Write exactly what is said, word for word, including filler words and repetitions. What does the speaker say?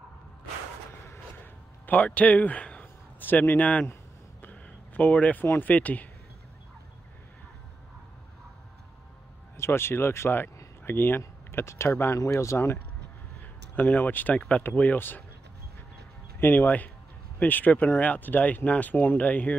Part two, seventy-nine Ford F one fifty. That's what she looks like. Again, got the turbine wheels on it. Let me know what you think about the wheels. Anyway, been stripping her out today. Nice warm day here.